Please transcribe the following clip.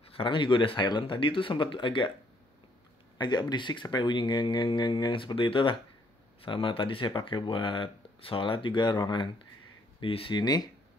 Sekarang juga udah silent. Tadi itu sempat agak berisik sampai bunyi ngeng ngeng ngeng ngeng seperti itulah. Sama tadi saya pakai buat sholat juga ruangan di sini.